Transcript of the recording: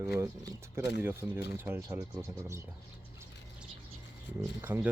특별한 일이 없으면 저는 잘 자랄 거로 생각합니다. 지금 강전.